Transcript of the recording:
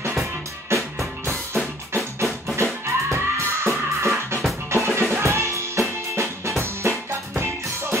Hold you tight. I need you so.